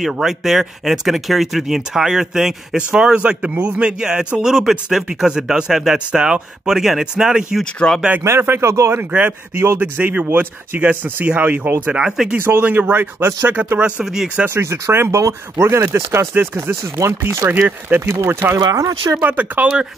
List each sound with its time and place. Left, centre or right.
0.0 s a man's voice: centre; by 3.9 s right
4.0 s speech: centre
8.4 s speech: right
8.9 s a man's voice: right
12.0 s speech: centre
12.4 s speech: right
13.7 s speech: right
14.5 s speech: right
15.0 s speech: right
16.3 s speech: right
17.0 s speech: right
17.5 s speech: right
18.2 s speech: right
19.1 s speech: right